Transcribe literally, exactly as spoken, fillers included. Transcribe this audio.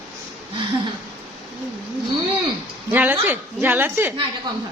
ঝাল আছে? ঝাল আছে? না, এটা কম ঝাল।